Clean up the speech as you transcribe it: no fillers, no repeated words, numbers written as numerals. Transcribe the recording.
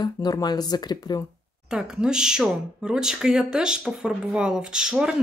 Нормально закріплю. Так, ну що, ручки я теж пофарбувала в чорний.